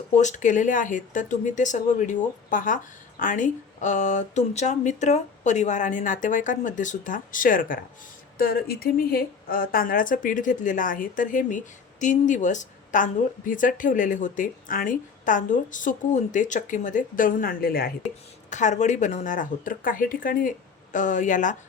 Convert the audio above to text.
Post केलेले आहेत, तर तुम्ही ते सर्व व्हिडिओ पहा आणि तुमच्या मित्र परिवार आणि नातेवाईकांमध्ये सुद्धा शेअर करा. तर इथे मी हे तांदळाचं पीठ घेतलेलं आहे. तर हे मी 3 दिवस तांदूळ भिजत ठेवलेले होते आणि तांदूळ सुकवून ते चक्कीमध्ये दळून आणलेले आहेत. खारवडी बनवणार आहोत. तर काही ठिकाणी याला